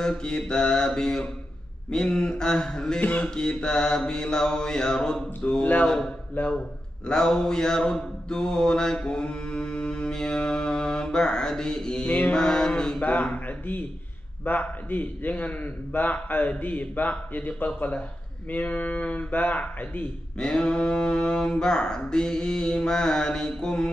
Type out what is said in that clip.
الكتاب لو يردونكم من بعد إيمانكم. Ba'di, jangan ba'di, ba jadi qalqalah. Min ba'di. Min ba'di imanikum.